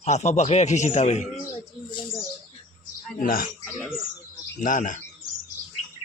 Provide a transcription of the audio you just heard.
હાથમાં પકડી રાખી સીતાભાઈ. ના ના ના.